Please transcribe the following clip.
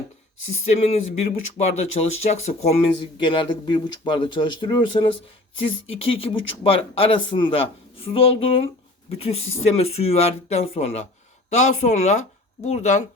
Sisteminiz 1,5 barda çalışacaksa, kombinizi genelde 1,5 barda çalıştırıyorsanız siz 2-2,5 bar arasında su doldurun. Bütün sisteme suyu verdikten sonra. Daha sonra buradan